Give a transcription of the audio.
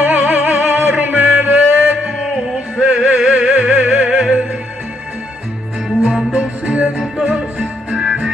De tu ser. Cuando sientas.